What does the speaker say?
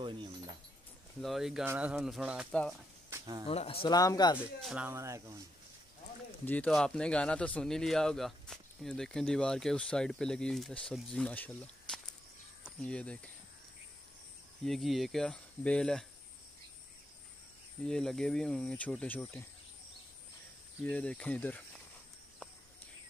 कोई नहीं आਉਂਦਾ। लो जी, गाना ਤੁਹਾਨੂੰ ਸੁਣਾਤਾ। हाँ। ਹੁਣ सलाम कर दे। सलाम अलैकुम। जी तो आपने गाना तो सुन ही लिया होगा। ये देखें, दीवार के उस साइड पे लगी हुई है सब्ज़ी माशाल्लाह। ये देखें, ये घी क्या बेल है, ये लगे भी होंगे छोटे छोटे। ये देखें इधर।